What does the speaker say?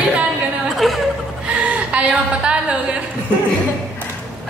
Gano'n. Ayaw mapatalo, gano'n.